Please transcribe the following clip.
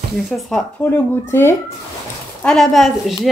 Donc ça sera pour le goûter. À la base, j'ai